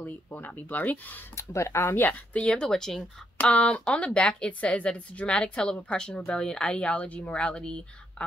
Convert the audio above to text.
Will not be blurry. But yeah, The Year of the Witching. On the back it says that it's a dramatic tale of oppression, rebellion, ideology, morality.